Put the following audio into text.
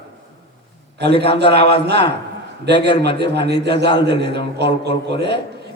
খালি কান্দার আওয়াজ না, ডেগের মধ্যে পানিতে জাল দিলে যেমন কল কল করে।